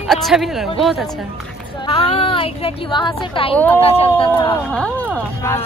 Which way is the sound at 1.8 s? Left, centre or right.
Centre.